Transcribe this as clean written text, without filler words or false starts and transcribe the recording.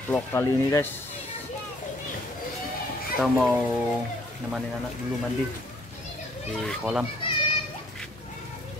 Vlog kali ini guys, kita mau nemenin anak dulu mandi di kolam.